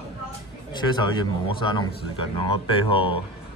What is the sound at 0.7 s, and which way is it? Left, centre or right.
A man's voice, centre.